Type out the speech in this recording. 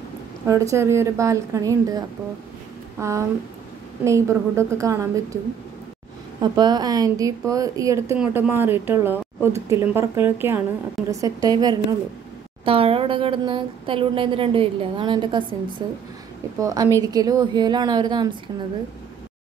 അവിടെ ചെറിയൊരു ബാൽക്കണി ഉണ്ട്. അപ്പോൾ ആ നെയ്ബർഹുഡൊക്കെ കാണാൻ പറ്റും. അപ്പോൾ ആൻറ്റി ഇപ്പോൾ ഈ അടുത്ത് ഇങ്ങോട്ട് മാറിയിട്ടുള്ളൂ. ഒതുക്കലും പറക്കലൊക്കെയാണ്. അപ്പം സെറ്റായി വരണുള്ളൂ. താഴെ അവിടെ കിടന്ന് തല്ലുണ്ടായിരുന്ന രണ്ടുപേരില്ല, അതാണ് എന്റെ കസിൻസ്. ഇപ്പോൾ അമേരിക്കയിൽ ഓഹിയോയിലാണ് അവർ താമസിക്കുന്നത്.